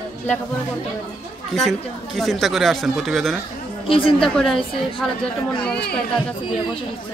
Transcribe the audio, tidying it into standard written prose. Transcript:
লেখাপড়া করতে পারি। কি চিন্তা করে আসছেন প্রতিবেদনে? কি চিন্তা করে আসছে, ভালো যে একটা মন মানুষ পায় তার কাছে বিয়ে বসে।